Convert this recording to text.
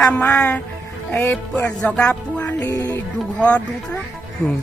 আমাৰ এই জগা পোৱালি দুঘৰ দুটা।